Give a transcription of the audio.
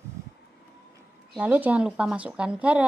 Lalu jangan lupa masukkan garam.